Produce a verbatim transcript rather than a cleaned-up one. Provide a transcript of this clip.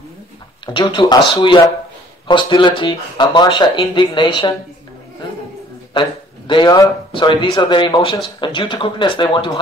Due to asuya, hostility, amarsha, indignation, hmm? And they are, sorry, these are their emotions, and due to crookedness they want to